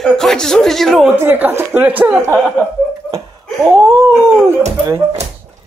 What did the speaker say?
같이 소리 지르면 어떻게 깜짝 놀랐잖아. 오, 이런.